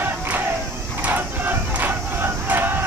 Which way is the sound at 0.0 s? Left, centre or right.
Right.